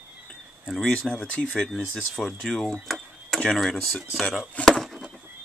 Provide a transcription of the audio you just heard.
And the reason I have a T-fitting is this for a dual generator setup.